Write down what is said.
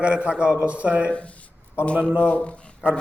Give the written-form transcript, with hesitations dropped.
থাকা অবস্থায় অন্যান্য।